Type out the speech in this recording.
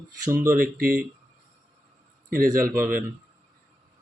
সুন্দর একটি রেজাল্ট পাবেন।